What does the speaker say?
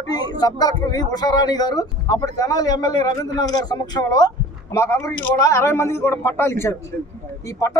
Sub collector వి ఉషారాణి గారు, అప్పటి Tenali MLA Rabindranath గారి సమక్షంలో మాకందరికీ కూడా 60 మందికి కూడా పట్టాలు ఇచ్చారు. ఈ పట్టా